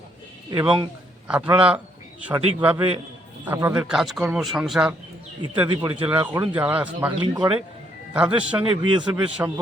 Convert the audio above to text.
এবং আপনারা সঠিকভাবে আপনাদের কাজকর্ম, সংসার ইত্যাদি পরিচালনা করুন। যারা স্মাগলিং করে তাদের সঙ্গে বিএসএফের সম্পর্ক।